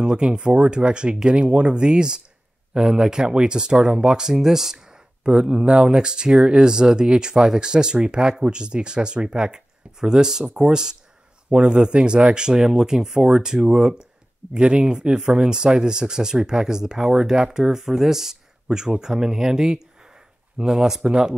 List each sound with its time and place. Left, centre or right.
0.0 s speech: right
5.2 s speech: right
14.5 s speech: right